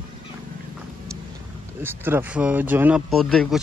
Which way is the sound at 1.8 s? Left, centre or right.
Centre.